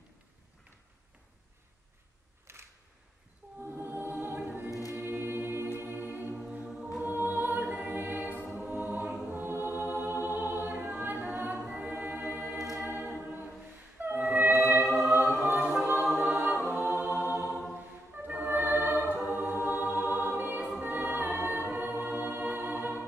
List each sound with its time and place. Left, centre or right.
2.5 s a sound: right
3.6 s choir: right
4.6 s choir: left
4.9 s choir: right
5.8 s music: right
9.3 s choir: right
9.8 s a capella: right
12.8 s choir: right
13.9 s music: right
14.8 s music: centre
15.4 s music: right
15.7 s a capella: centre
16.2 s a capella: centre; by 17.5 s right
18.2 s music: right